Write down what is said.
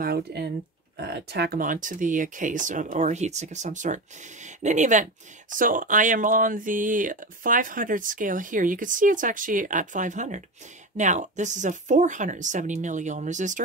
Out and tack them onto the case or a heatsink of some sort. In any event, so I am on the 500 scale here. You can see it's actually at 500. Now, this is a 470 milliohm resistor.